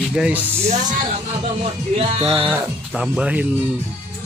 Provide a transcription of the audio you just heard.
Guys, kita tambahin.